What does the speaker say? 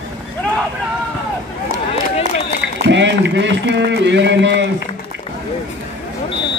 Point goes to Aeromass.